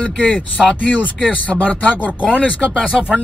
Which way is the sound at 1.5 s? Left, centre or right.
Left.